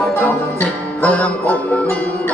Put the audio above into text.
就即香共。